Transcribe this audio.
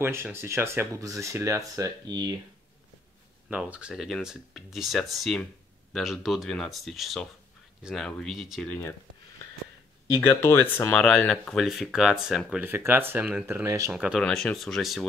Закончен. Сейчас я буду заселяться и... Да, вот, кстати, 11:57, даже до 12 часов. Не знаю, вы видите или нет. И готовиться морально к квалификациям. Квалификациям на International, которые начнутся уже сегодня.